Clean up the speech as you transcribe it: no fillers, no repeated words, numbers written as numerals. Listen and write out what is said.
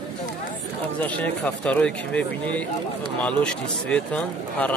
Гузаштани кафтарое ки мебинӣ, молочный цветан.